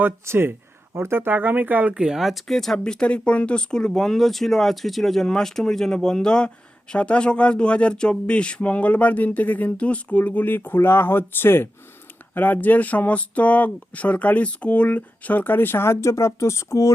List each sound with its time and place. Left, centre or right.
0.0 s speech: right; by 16.9 s left